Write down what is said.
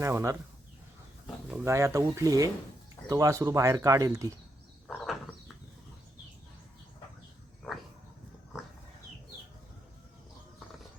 नाही होणार. गाय आता उठली आहे, तर वासरू बाहेर काढेल ती.